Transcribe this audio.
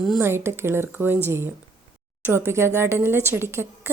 നന്നായിട്ട് കിളിർക്കുകയും ചെയ്യും. ട്രോപ്പിക്കൽ ഗാർഡനിലെ ചെടിക്കൊക്കെ.